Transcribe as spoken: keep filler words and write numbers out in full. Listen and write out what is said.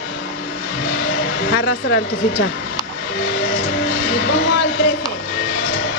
Arrastra tu ficha. Le pongo al trece.